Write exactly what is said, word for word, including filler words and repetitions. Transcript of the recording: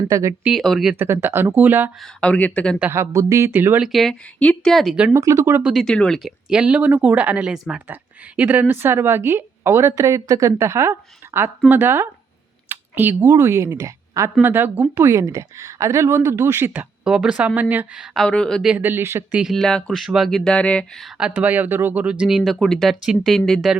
ಗಟ್ಟಿ, ಅವ್ರಿಗಿರ್ತಕ್ಕಂಥ ಅನುಕೂಲ, ಅವ್ರಿಗಿರ್ತಕ್ಕಂತಹ ಬುದ್ಧಿ, ತಿಳುವಳಿಕೆ ಇತ್ಯಾದಿ, ಗಂಡು ಮಕ್ಳದ್ದು ಕೂಡ ಬುದ್ಧಿ ತಿಳುವಳಿಕೆ ಎಲ್ಲವನ್ನು ಕೂಡ ಅನಲೈಸ್ ಮಾಡ್ತಾರೆ. ಇದರ ಅನುಸಾರವಾಗಿ ಅವರ ಹತ್ರ ಇರ್ತಕ್ಕಂತಹ ಆತ್ಮದ ಈ ಗೂಡು ಏನಿದೆ, ಆತ್ಮದ ಗುಂಪು ಏನಿದೆ, ಅದರಲ್ಲಿ ಒಂದು ದೂಷಿತ, ಒಬ್ಬರು ಸಾಮಾನ್ಯ ಅವರು ದೇಹದಲ್ಲಿ ಶಕ್ತಿ ಇಲ್ಲ, ಕೃಶವಾಗಿದ್ದಾರೆ, ಅಥವಾ ಯಾವುದೋ ರೋಗ ರುಜಿನಿಯಿಂದ ಕೂಡಿದ್ದಾರೆ, ಚಿಂತೆಯಿಂದ ಇದ್ದಾರೆ.